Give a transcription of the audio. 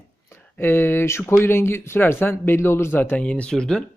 Şu koyu rengi sürersen belli olur zaten yeni sürdün.